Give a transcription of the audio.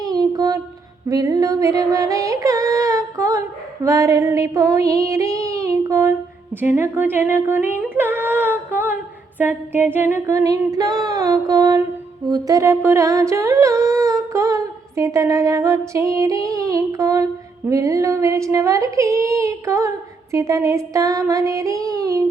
Coal, విల్లు విరువలేక coal వారెళ్ళిపోయిరి coal. జనకు జనకునింట్లో coal, సత్య జనకునింట్లో coal, ఉత్తరపు రాజుల్లో coal సీతనగొచ్చిరి coal. విల్లు విరిచిన వారికి coal సీతనిస్తామనిరి.